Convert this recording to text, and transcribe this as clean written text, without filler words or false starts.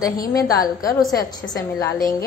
दही में डालकर उसे अच्छे से मिला लेंगे।